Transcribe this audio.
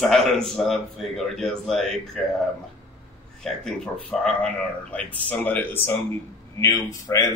Out on something, or just like acting for fun, or like somebody, some new friend.